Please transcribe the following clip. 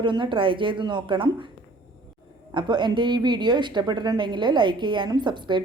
ഒന്ന് ട്രൈ ചെയ്ത് നോക്കണം. അപ്പോൾ എന്റെ ഈ വീഡിയോ ഇഷ്ടപ്പെട്ടിട്ടുണ്ടെങ്കിൽ ലൈക്ക് ചെയ്യാനും സബ്സ്ക്രൈബ്.